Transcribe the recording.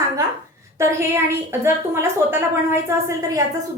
सांगा. तर हे आणि जर तुम्हाला स्वतःला बनवायचं असेल तर याचा सुद्धा.